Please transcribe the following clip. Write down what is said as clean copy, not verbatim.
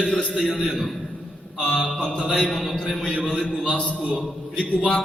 Християнином, а Пантелеймон отримує велику ласку лікувати.